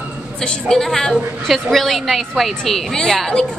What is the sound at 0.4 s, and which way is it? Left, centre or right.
A woman's voice, centre.